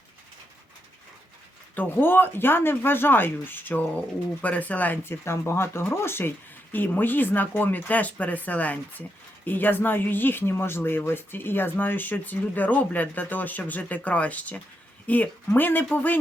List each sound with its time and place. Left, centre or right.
1.7 s speech: left
5.0 s speech: left